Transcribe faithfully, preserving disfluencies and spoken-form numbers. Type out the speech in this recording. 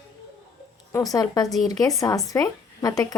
ಸ್ವಲ್ಪ ಜೀರಿಗೆ, ಸಾಸಿವೆ ಮತ್ತು.